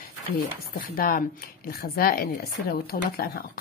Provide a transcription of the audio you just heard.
في استخدام الخزائن، الأسرة والطاولات لأنها.